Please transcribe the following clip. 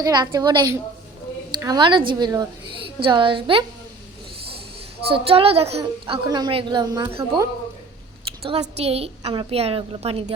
রাতে পরে আমারও জিভে জল আসবে। সো চলো দেখা, এখন আমরা এগুলো মাখাবো। তো ফার্স্টেই আমরা পেয়ারাগুলো পানি দিয়ে।